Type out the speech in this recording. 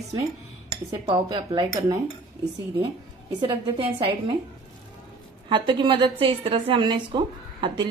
इसमें इसे पाव पे अप्लाई करना है, इसीलिए इसे रख देते हैं साइड में। हाथों की मदद से इस तरह से हमने इसको हथेली।